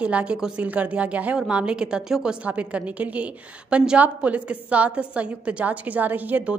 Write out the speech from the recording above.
इलाके को सील कर दिया गया है और मामले के तथ्यों को स्थापित करने के लिए पंजाब पुलिस के साथ संयुक्त जांच की जा रही है। 2